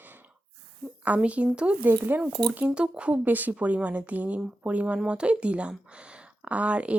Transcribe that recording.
আমি কিন্তু দেখলেন গুড় কিন্তু খুব বেশি পরিমাণে দিইনি, পরিমাণ মতোই দিলাম। আর।